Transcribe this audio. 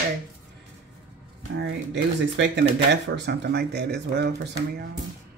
Okay. All right. They was expecting a death or something like that as well for some of y'all.